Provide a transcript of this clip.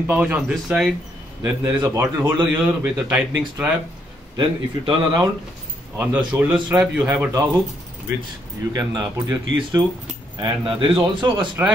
Pouch on this side. Then there is a bottle holder here with a tightening strap. Then if you turn around, on the shoulder strap you have a dog hook which you can put your keys to, and there is also a strap.